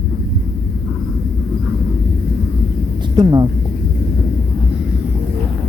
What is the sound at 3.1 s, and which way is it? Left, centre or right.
Speech, centre.